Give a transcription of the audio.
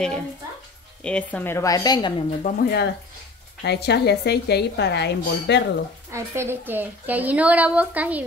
Eso, mero. Va, venga, mi amor, vamos a ir a echarle aceite ahí para envolverlo. Ay, pero que allí no grabó casi.